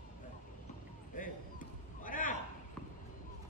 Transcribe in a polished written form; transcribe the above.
Vem. Bora!